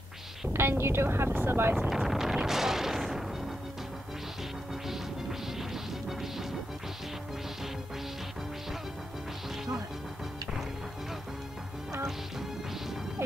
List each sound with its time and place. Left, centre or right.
0.5 s speech: right
1.9 s wind noise: centre
5.6 s smash: centre